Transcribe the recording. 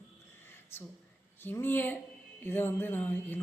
So இனிய இதை வந்து நான்.